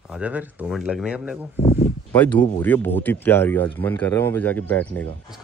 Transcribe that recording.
आजा फिर, 2 मिनट लगने हैं अपने को। भाई धूप हो रही है बहुत ही प्यारी आज, मन कर रहा है वहाँ पे जाके बैठने का। इसका।